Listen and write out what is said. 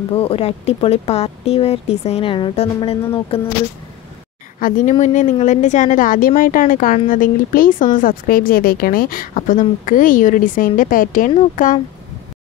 ഒരു അടിപൊളി party wear ഡിസൈനാണ് കേട്ടോ നമ്മളിന്ന് നോക്കുന്നത്. അതിനു മുന്നേ നിങ്ങളെന്റെ ചാനൽ ആദ്യമായിട്ടാണ് കാണുന്നതെങ്കിൽ പ്ലീസ് ഒന്ന് സബ്സ്ക്രൈബ് ചെയ്തേക്കണേ. അപ്പോൾ നമുക്ക് ഈ ഒരു ഡിസൈനിന്റെ പാറ്റേൺ നോക്കാം.